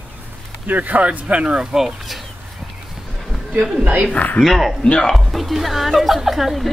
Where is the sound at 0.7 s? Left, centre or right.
Right.